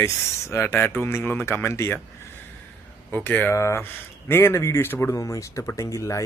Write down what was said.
Tattoo നിങ്ങളൊന്ന് comment ചെയ്യുക. Okay, നിങ്ങൾ എന്റെ വീഡിയോ ഇഷ്ടപ്പെടുന്നു, ഇഷ്ടപ്പെട്ടെങ്കിൽ.